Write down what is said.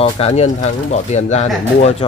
Cá nhân Thắng bỏ tiền ra để mua cho.